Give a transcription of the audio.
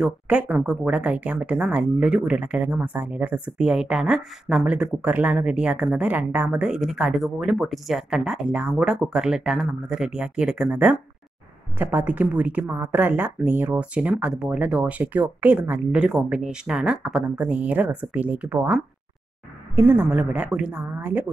ഒക്കെ നമുക്ക് കൂടെ കഴിക്കാൻ പറ്റുന്ന നല്ലൊരു ഉരുളക്കിഴങ്ങ് മസാലയുടെ റെസിപ്പി ആയിട്ടാണ്. നമ്മളിത് കുക്കറിലാണ് റെഡിയാക്കുന്നത്. രണ്ടാമത് ഇതിന് കടുക് പോലും പൊട്ടിച്ച് ചേർക്കണ്ട, എല്ലാം കൂടെ കുക്കറിലിട്ടാണ് നമ്മളിത് റെഡിയാക്കിയെടുക്കുന്നത്. ചപ്പാത്തിക്കും പൂരിക്കും മാത്രമല്ല, നെയ് റോസ്റ്റിനും അതുപോലെ ദോശയ്ക്കും ഒക്കെ ഇത് നല്ലൊരു കോമ്പിനേഷനാണ്. അപ്പോൾ നമുക്ക് നേരെ റെസിപ്പിയിലേക്ക് പോവാം. ഇന്ന് നമ്മളിവിടെ ഒരു 4